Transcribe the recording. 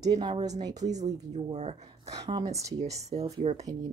Did not resonate, please leave your comments to yourself. Your opinion.